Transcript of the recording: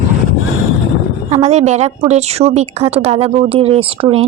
আমাদের ব্যারাকপুরের সুবিখ্যাত দাদা বৌদির রেস্টুরেন্ট।